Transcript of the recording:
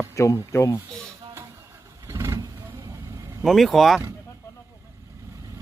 จมจม มันมีขอ